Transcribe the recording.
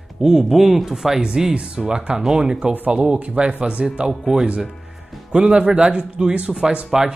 O Ubuntu faz isso, a Canonical falou que vai fazer tal coisa. Quando na verdade tudo isso faz parte